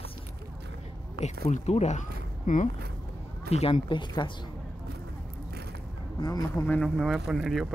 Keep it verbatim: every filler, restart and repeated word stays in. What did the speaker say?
Esculturas, ¿no? Gigantescas, ¿no? Más o menos me voy a poner yo.